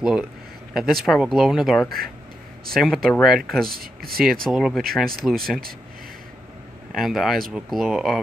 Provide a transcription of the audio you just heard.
That this part will glow in the dark. Same with the red, because you can see it's a little bit translucent. And the eyes will glow.